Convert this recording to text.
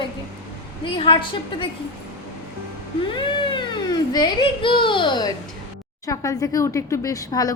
দেখি হার্ট শেপটা দেখি। Very good. সকাল থেকে উঠে একটু বেশ ভালো।